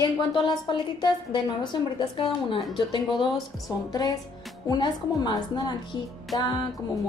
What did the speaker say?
Y en cuanto a las paletitas de 9 sombritas cada una, yo tengo dos, son tres. Una es como más naranjita, como